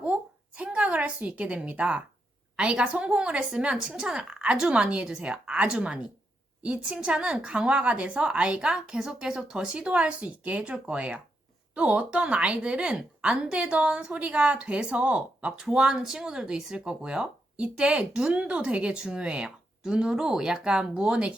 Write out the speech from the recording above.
생각을 할 수 있게 됩니다. 아이가 성공을 했으면 칭찬을 아주 많이 해주세요. 아주 많이. 이 칭찬은 강화가 돼서 아이가 계속 계속 더 시도할 수 있게 해줄 거예요. 또 어떤 아이들은 안 되던 소리가 돼서 막 좋아하는 친구들도 있을 거고요. 이때 눈도 되게 중요해요. 눈으로 약간 무언의